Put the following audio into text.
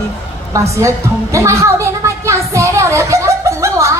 若是爱通你莫好脸，你莫惊生了咧，给他堵我。